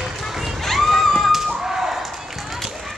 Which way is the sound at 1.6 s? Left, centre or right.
Centre.